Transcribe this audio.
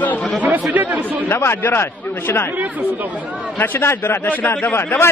Давай, отбирай, начинай. Начинай отбирать, начинай, давай. Давай.